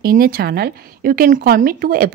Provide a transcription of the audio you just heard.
In a channel, you can call me to about.